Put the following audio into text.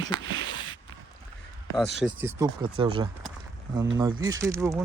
А шестиступка — це вже новіший двигун.